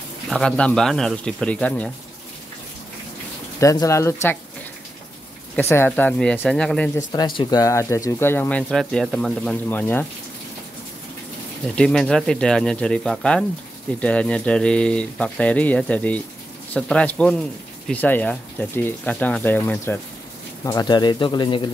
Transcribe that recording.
Pakan tambahan harus diberikan ya. Dan selalu cek kesehatan. Biasanya kelinci stres juga ada juga yang mencret ya teman-teman semuanya. Jadi mencret tidak hanya dari pakan, tidak hanya dari bakteri ya, dari stres pun bisa ya. Jadi kadang ada yang mencret. Maka dari itu kelinci-kelinci